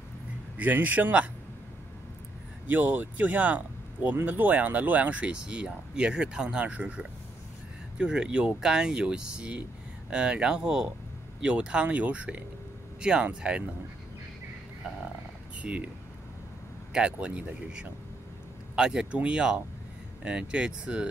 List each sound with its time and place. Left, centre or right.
0.6 s speech: right
2.6 s speech: right
16.9 s speech: centre